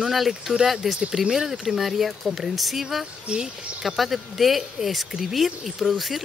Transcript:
Una lectura desde primero de primaria comprensiva y capaz de escribir y producir.